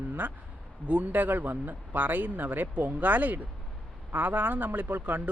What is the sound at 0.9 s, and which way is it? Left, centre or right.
Speech, right.